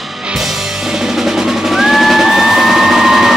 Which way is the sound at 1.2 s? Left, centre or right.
Centre.